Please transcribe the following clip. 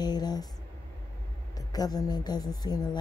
Hate us. The government doesn't seem to like.